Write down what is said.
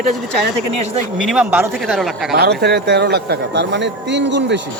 এটা যদি চায়না থেকে নিয়ে এসে যায় মিনিমাম 12 থেকে 13 লাখ টাকা। 12 থেকে 13 লাখ টাকা, তার মানে 3 গুণ বেশি।